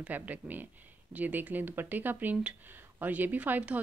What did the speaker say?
Fabric में है। ये देख लें दुपट्टे का प्रिंट, और ये भी 5000।